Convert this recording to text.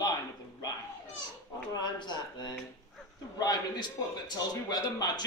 Line of the rhymes. What rhyme's that then? The rhyme in this book that tells me where the magic.